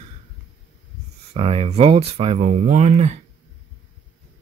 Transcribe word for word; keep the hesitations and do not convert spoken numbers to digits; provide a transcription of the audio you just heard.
five volts, five oh one.